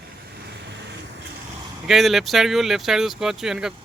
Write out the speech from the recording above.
ఇక ఇది left side view. Left side చూసుకోవచ్చు. వెనక.